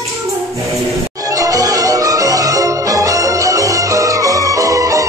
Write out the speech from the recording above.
(no speech)